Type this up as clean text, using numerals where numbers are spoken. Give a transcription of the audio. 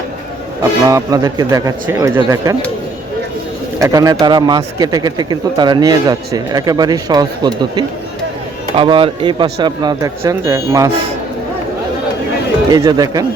আপনাদেরকে দেখাচ্ছি, ওই যে দেখেন এখানে তারা মাছ কেটে কেটে কিন্তু তারা নিয়ে যাচ্ছে, একেবারেই সহজ পদ্ধতি। আবার এই পাশে আপনারা দেখছেন যে মাছ, এই যে দেখেন।